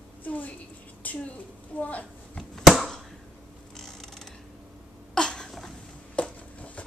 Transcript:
3, 2, 1.